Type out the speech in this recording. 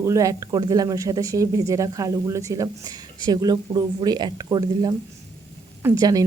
Add করে দিলাম। এর সাথে সেই ভেজে রাখা আলুগুলো ছিল সেগুলো পুরোপুরি অ্যাড করে দিলাম। জানি।